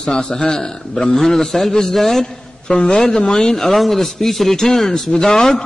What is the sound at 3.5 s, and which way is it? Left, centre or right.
A man's voice, centre.